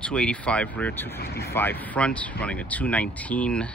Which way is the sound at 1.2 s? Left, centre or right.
Left.